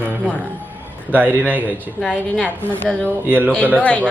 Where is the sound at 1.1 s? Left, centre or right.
Right.